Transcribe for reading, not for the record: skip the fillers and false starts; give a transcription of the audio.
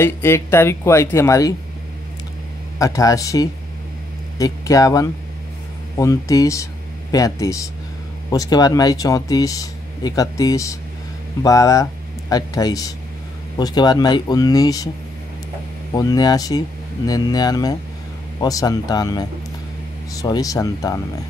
1 तारीख को आई थी हमारी 88 51 29 35। उसके बाद में आई 34 31 12 28। उसके बाद में आई 19 79 99 और 97, सॉरी 97।